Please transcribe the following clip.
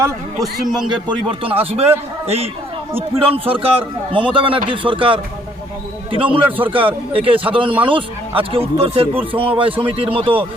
পশ্চিমবঙ্গের পরিবর্তন আসবে। এই উৎপীড়ন সরকার, মমতা ব্যানার্জির সরকার, তৃণমূলের সরকার, একে সাধারণ মানুষ আজকে উত্তর শেরপুর সমবায় সমিতির মতো।